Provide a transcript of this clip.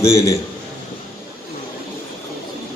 Дели.